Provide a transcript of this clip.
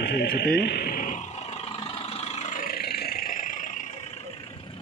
Shooting.